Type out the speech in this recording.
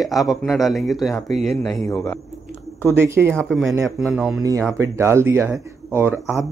आप अपना डालेंगे तो यहाँ पे ये नहीं होगा। तो देखिए यहाँ पे मैंने अपना नॉमिनी यहाँ पे डाल दिया है और आप।